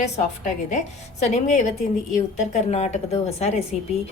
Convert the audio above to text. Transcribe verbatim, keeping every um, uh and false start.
ಸಾಫ್ಟಾಗಿದೆ. So ನಿಮಗೆ ಇವತ್ತಿನ ಈ ಉತ್ತರ ಕರ್ನಾಟಕದ ಹೊಸ ರೆಸಿಪಿ.